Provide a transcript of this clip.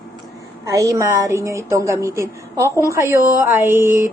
Ay maaari nyo itong gamitin. O kung kayo ay